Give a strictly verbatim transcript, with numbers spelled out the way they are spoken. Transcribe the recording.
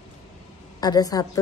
Ada satu.